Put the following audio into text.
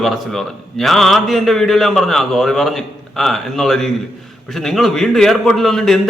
പറച്ചിൽ പറഞ്ഞു. ഞാൻ ആദ്യം എന്റെ വീഡിയോയിൽ ഞാൻ പറഞ്ഞു, ആ സോറി പറഞ്ഞു എന്നുള്ള രീതിയിൽ. പക്ഷെ നിങ്ങൾ വീണ്ടും എയർപോർട്ടിൽ വന്നിട്ട്.